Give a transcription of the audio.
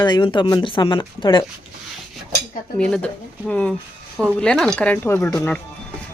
ಇವನ್ ತೊಗೊಂಬಂದ್ರ ಸಾಮಾನು ತೊಡೆ ಮೀನದು. ಹ್ಞೂ, ಹೋಗ್ಲೇ ನಾನು ಕರೆಂಟ್ ಹೋಗ್ಬಿಡ್ರು ನೋಡು.